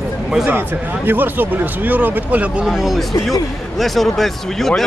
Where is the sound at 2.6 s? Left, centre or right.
Centre.